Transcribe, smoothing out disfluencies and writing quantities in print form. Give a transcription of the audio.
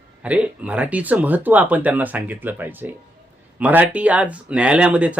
अरे, मराठीचं महत्त्व आपण त्यांना सांगितलं पाहिजे. मराठी आज न्यायालयामध्ये.